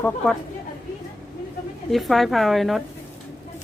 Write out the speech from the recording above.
Cockpot. If 5 pound I not.